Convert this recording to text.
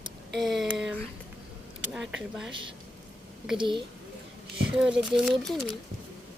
Marker var. Gri. Şöyle deneyebilir miyim?